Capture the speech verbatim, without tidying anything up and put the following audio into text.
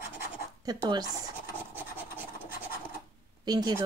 catorze, vinte e dois.